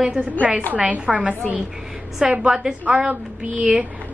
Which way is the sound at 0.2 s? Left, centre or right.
Right.